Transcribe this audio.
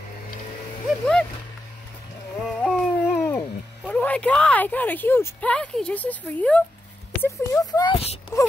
Hey, bud. What do I got? I got a huge package. Is this for you? Is it for you, Flash? Oh.